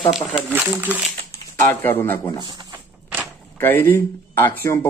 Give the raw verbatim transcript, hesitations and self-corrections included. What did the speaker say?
Paqarisunchik aka runakuna. Kayri Acción.